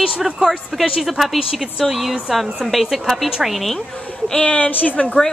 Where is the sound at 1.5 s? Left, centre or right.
Centre.